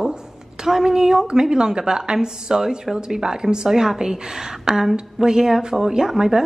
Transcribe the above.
Time in New York, maybe longer, but I'm so thrilled to be back. I'm so happy. And we're here for, yeah, my birthday.